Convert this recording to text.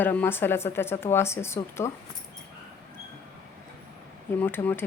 गरम मसाल्याचा त्याच्यात वास सुटतो. हे मोठे मोठे.